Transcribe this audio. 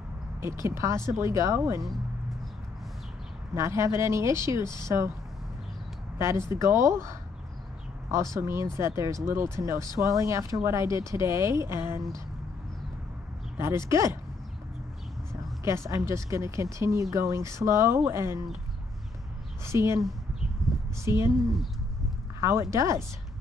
it can possibly go and not having any issues. So that is the goal. Also means that there's little to no swelling after what I did today, and that is good. So I guess I'm just going to continue going slow and seeing how it does.